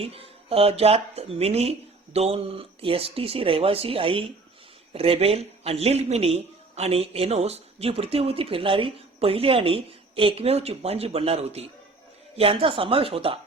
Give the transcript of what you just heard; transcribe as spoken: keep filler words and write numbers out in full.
अ, ज्यात मिनी, दोन S T C रहिवासी आई, रेबेल आणि लिल मिनी आणि एनोस, जी पृथ्वीभोवती फिरणारी पहिली आणि एकमेव चिंपांजी बनणार होती, यांचा समावेश होता.